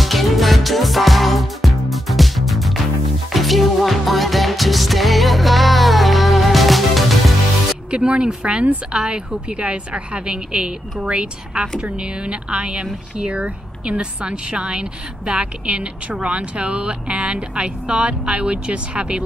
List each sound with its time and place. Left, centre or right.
0.0 s music: centre
7.9 s a woman's voice: right
10.5 s speech: centre
11.1 s a woman's voice: right